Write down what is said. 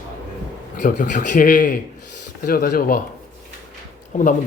오케이, 오케이, 오케이, 오케이. 다시 해봐, 다시 해봐. 한 번 더, 한 번 더.